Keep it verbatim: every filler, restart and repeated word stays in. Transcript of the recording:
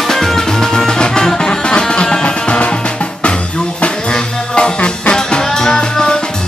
Yo juré y me propuse a velarlos.